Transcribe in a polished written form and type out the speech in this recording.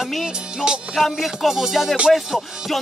A mí no cambies como ya de hueso. Yo